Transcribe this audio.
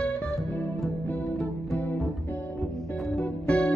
(no speech)